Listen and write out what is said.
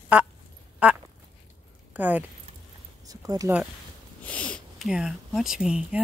Ah, ah. Good. It's a good look. Yeah, watch me. Yeah.